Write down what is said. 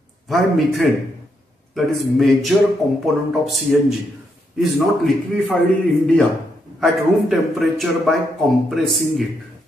Why methane, that is major component of CNG, is not liquefied in India at room temperature by compressing it?